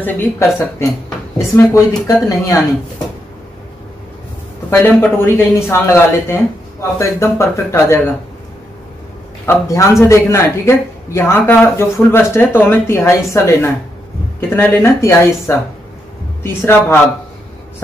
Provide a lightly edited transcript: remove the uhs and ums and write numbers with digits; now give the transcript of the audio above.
से भी कर सकते हैं, इसमें कोई दिक्कत नहीं आनी। तो पहले हम कटोरी का ही निशान लगा लेते हैं, तो आपका एकदम परफेक्ट आ जाएगा। अब ध्यान से देखना है, ठीक है। यहाँ का जो फुल बस्ट है तो हमें तिहाई हिस्सा लेना है। कितना लेना है? तिहाई हिस्सा, तीसरा भाग।